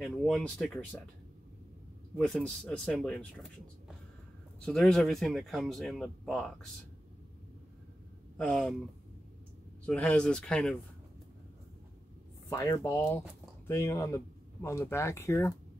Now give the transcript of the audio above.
And one sticker set with assembly instructions. So there's everything that comes in the box. So it has this kind of fireball thing on the back here.